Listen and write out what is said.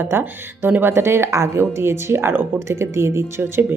ধনে পাতাটা এর আগেও দিয়েছি, আর ওপর থেকে দিয়ে দিচ্ছি হচ্ছে।